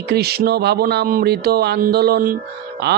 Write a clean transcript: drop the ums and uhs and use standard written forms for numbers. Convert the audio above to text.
কৃষ্ণ ভাবনামৃত আন্দোলন।